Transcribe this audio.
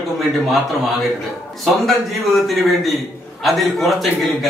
വേണ്ടി മാത്രമാകരുത്. സ്വന്തം ജീവിതത്തിന് വേണ്ടി അതിൽ കുറച്ചെങ്കിലും.